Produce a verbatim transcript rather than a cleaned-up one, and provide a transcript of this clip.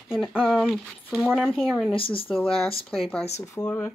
And um, from what I'm hearing, this is the last play by Sephora.